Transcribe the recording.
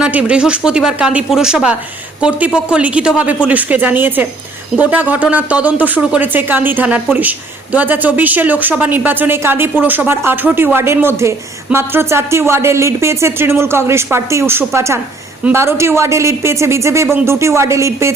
ঘটনাটি বৃহস্পতিবার কান্দি পুরসভা কর্তৃপক্ষ লিখিতভাবে পুলিশকে জানিয়েছে। গোটা ঘটনার তদন্ত শুরু করেছে কান্দি থানার পুলিশ। 2024-এ লোকসভা নির্বাচনে কান্দি পুরসভার 18টি ওয়ার্ডের মধ্যে মাত্র 4টি ওয়ার্ডে লিড পেয়েছে তৃণমূল কংগ্রেস প্রার্থী ইউসুফ পাঠান। 12টি ওয়ার্ডে লিড পেয়েছে বিজেপি এবং 2টি ওয়ার্ডে লিড পেয়েছে।